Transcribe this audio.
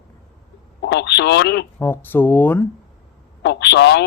60 60 62.